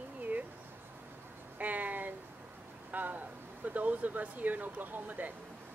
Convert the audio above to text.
Years. And for those of us here in Oklahoma that